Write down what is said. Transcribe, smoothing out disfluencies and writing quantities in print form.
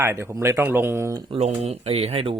เดี๋ยวผมเลยต้องลงไอ้ให้ดู